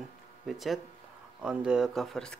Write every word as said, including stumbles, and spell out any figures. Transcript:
widget on the cover.